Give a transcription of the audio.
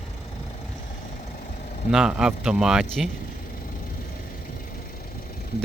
На автоматі.